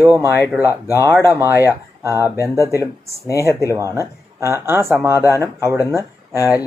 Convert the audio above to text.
ദൈവവുമായിട്ടുള്ള ഗാഢമായ ബന്ധത്തിലും സ്നേഹത്തിലുമാണ്. ആ സമാധാനം അവിടുന്ന്.